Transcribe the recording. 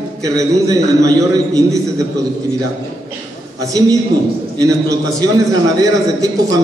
que redunde en mayor índice de productividad. Asimismo, en explotaciones ganaderas de tipo